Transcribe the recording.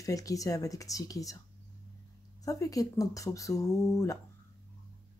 فيها الكتابة ديك التيكيته. صافي كيتنظفوا بسهولة.